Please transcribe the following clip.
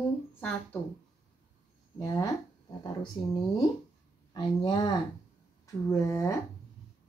1. Ya, kita taruh sini A-nya 2.